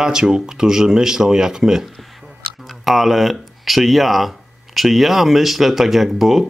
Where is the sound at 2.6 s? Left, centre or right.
Centre.